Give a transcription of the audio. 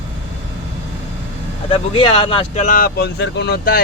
आता बघूया नाश्त्याला स्पॉन्सर कोण होता.